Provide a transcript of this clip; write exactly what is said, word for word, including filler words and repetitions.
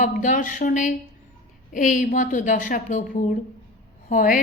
দর্শনে এই মতো দশা প্রভুর হয়।